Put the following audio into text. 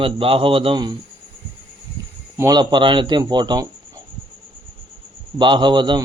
பாகவதம் மூலப்பாராயணத்தையும் போட்டோம். பாகவதம்.